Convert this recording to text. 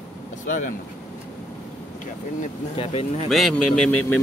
අස්ලා ගන්න. කැපෙන්නෙත් නෑ. කැපෙන්නේ නැහැ. මේ මේ මේ මේ.